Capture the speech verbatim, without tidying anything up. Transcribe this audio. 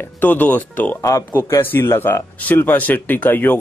तो दोस्तों, आपको कैसी लगा शिल्पा शेट्टी का योगा?